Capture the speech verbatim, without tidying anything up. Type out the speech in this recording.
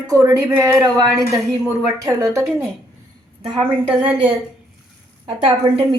कोरडी भेळ, रवा आणि दही मुरवत ठेवलं होतं की नाही, दहा मिनटं झाली आहेत. आता आपण ते.